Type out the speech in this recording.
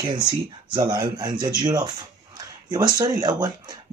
can see the lion and the giraffe. يبقى السؤال الأول.